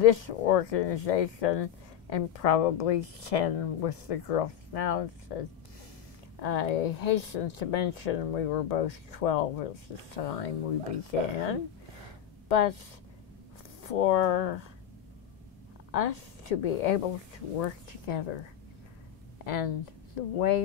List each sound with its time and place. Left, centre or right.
0.0 s speech: left
6.4 s speech: left
13.8 s speech: left
15.9 s speech: left
19.4 s speech: left